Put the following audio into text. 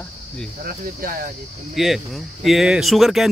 जी। रस भी पियाया जी। ये शुगर कैन।